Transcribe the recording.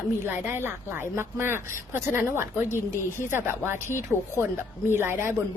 มีรายได้หลากหลายมาก ๆ เพราะฉะนั้นน้ำหวานก็ยินดีที่จะแบบว่าที่ทุกคนแบบมีรายได้บน